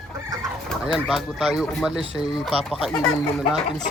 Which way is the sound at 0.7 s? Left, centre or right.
Centre.